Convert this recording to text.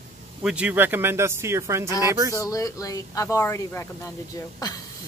Would you recommend us to your friends and neighbors? Absolutely. I've already recommended you.